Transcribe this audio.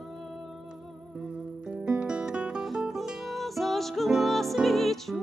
Я зажгла свечу.